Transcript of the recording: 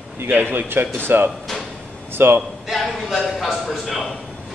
You guys, like, check this out. So that we let the customers know.